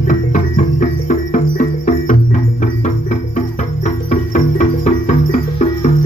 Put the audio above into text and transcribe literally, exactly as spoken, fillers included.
(no speech)